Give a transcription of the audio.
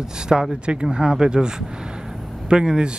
Started taking the habit of bringing his